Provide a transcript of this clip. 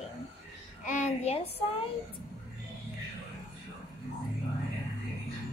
And the other side.